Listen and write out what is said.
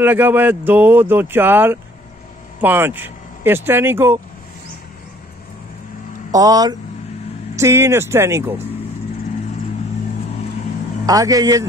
लगा हुआ है 2 2 4 5 इस टहनी को और 3 इस टहनी को। आगे ये।